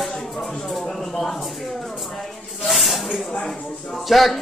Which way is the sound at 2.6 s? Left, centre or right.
Centre.